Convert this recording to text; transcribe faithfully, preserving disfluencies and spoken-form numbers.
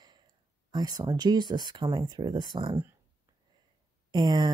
I saw Jesus coming through the sun. And